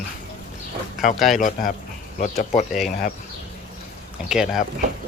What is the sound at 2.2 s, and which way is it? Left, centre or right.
Speech, left.